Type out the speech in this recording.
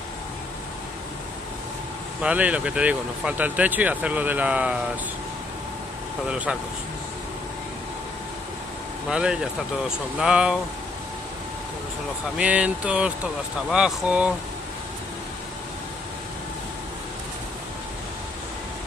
Vale, y lo que te digo, nos falta el techo y hacer lo de los arcos. Vale, ya está todo soldado, todos los alojamientos, todo hasta abajo.